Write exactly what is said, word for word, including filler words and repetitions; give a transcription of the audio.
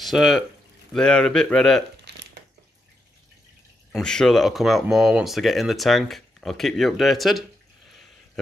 So they are a bit redder. I'm sure that'll come out more once they get in the tank. I'll keep you updated.